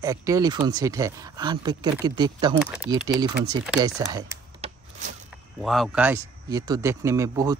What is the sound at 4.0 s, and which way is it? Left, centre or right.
Computer keyboard, centre.